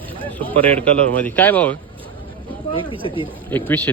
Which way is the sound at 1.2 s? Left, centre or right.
Centre.